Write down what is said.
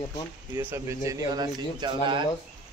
अपन ये सब बेचैनी वाला सीन चल रहा है।